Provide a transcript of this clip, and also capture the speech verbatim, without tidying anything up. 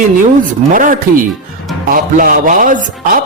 News Marathi, आपला आवाज.